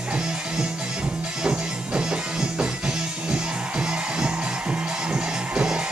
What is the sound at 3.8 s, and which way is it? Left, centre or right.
Music, centre.